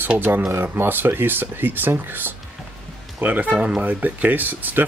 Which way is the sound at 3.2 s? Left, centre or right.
Right.